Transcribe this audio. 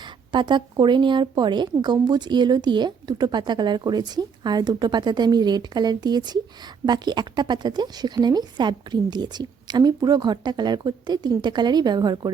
পাতা করে নেওয়ার পরে গম্বুজ ইয়েলো দিয়ে দুটো পাতা কালার করেছি, আর দুটো পাতাতে আমি রেড কালার দিয়েছি, বাকি একটা পাতাতে সেখানে আমি স্যাপ গ্রিন দিয়েছি। আমি পুরো ঘরটা কালার করতে তিনটে কালারই ব্যবহার করেছি।